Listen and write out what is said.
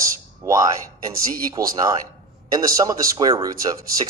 Y, and Z equals 9, and the sum of the square roots of 6.